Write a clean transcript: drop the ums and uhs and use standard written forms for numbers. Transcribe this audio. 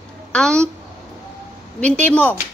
Ang binti mo.